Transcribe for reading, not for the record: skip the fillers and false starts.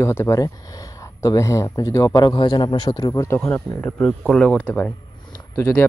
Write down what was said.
হতে পারে। তবে হ্যাঁ, আপনি যদি অপারগ হয়ে যান আপনার শত্রুর উপর, তখন আপনি এটা প্রয়োগ করলেও করতে পারেন। তো যদি